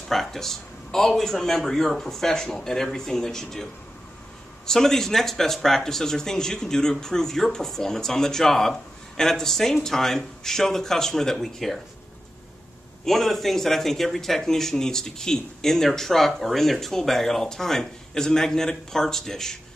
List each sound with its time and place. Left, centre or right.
0.1 s a man's voice: centre
4.6 s a man's voice: centre
13.0 s a man's voice: centre